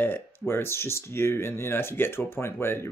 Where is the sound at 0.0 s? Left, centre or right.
Left.